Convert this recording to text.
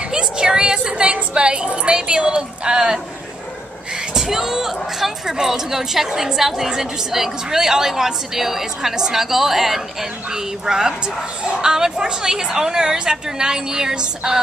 He's curious and things, but he may be a little too comfortable to go check things out that he's interested in, because really all he wants to do is kind of snuggle and be rubbed. Unfortunately, his owners, after 9 years,